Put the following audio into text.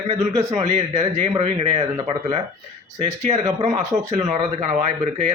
ஏற்கனவே துல்கர் சல்மான் வெளியேறிட்டார், ஜெயம் ரவியும் கிடையாது இந்த படத்தில். ஸோ எஸ்டிஆருக்கு அப்புறம் அசோக் செல்வன் வர்றதுக்கான வாய்ப்பு இருக்குது.